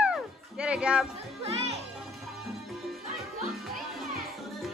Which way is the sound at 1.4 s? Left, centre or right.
Centre.